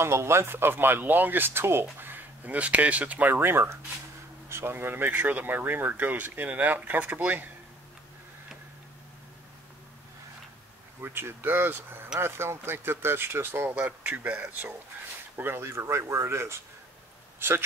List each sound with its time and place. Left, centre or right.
0.0 s speech: right
11.0 s speech: right
13.7 s speech: right
15.3 s speech: right
17.4 s speech: right